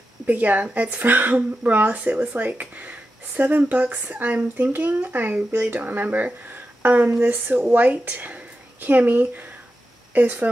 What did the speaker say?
But yeah, it's from Ross. It was like $7, I'm thinking. I really don't remember. This white cami is from